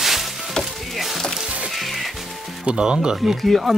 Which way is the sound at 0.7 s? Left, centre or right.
Centre.